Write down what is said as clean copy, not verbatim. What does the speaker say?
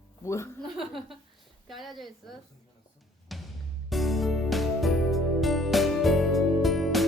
뭐야? 가려져 있어.